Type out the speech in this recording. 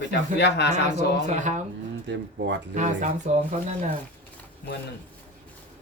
ไปจับเรียก532 3 เต็มปอดเลย 532เขานั่นน่ะ หมื่นหนึ่ง